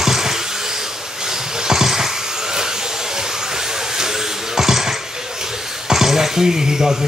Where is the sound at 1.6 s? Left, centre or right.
Centre.